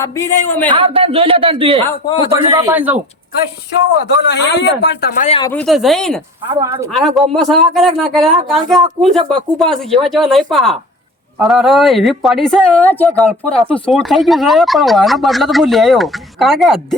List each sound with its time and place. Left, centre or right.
0.0 s a man's voice: centre
0.7 s speech: centre
1.9 s a man's voice: centre
2.3 s speech: centre
4.0 s a man's voice: left
5.4 s speech: centre
6.6 s speech: centre
6.9 s speech: centre